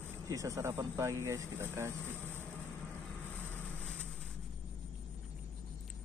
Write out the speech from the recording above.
Sisa sarapan pagi guys kita kasih.